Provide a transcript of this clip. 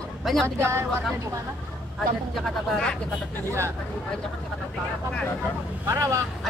Banyak 32 kampung. Ada di Jakarta Barat, Jakarta Timur, banyak Jakarta Utara.